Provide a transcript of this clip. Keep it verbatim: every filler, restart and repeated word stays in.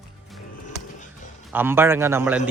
അമ്പഴങ്ങ നമ്മൾ എന്ത്